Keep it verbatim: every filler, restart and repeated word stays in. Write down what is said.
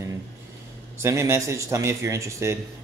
And send me a message. Tell me if you're interested.